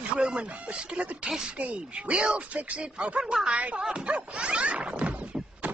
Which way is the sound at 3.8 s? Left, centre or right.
Right.